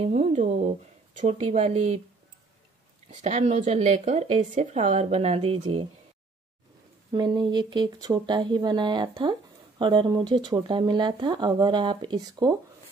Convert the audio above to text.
हूँ जो छोटी वाली स्टार नोजल लेकर ऐसे फ्लावर बना दीजिए। मैंने ये केक छोटा ही बनाया था, ऑर्डर मुझे छोटा मिला था। अगर आप इसको